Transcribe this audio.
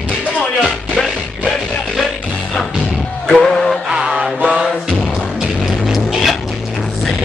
Come on, y'all. Ready? Ready? Ready? Girl, I was.